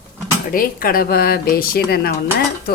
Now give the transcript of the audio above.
ನೋಡಿ, ಕಡಬ ಬೇಯಿಸಿದ ಅವನ್ನ.